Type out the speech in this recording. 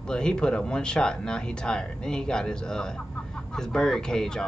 Look, he put up one shot and now he tired. Then he got his bird cage all.